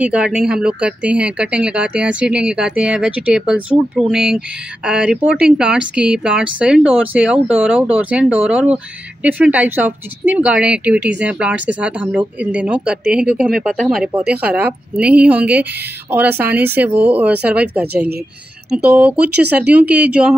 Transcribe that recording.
Gardening हम लोग करते हैं, कटिंग लगाते हैं, सीडलिंग लगाते हैं, vegetables, root pruning, reporting plants की, प्लांट्स इंडोर से आउटडोर, आउटडोर से इंडोर, और वो different types of जितनी भी गार्डनिंग एक्टिविटीज़ हैं प्लांट्स के साथ हम लोग इन दिनों करते हैं, क्योंकि हमें पता है हमारे पौधे ख़राब नहीं होंगे और आसानी से वो सर्वाइव कर जाएंगे। तो कुछ सर्दियों के जो।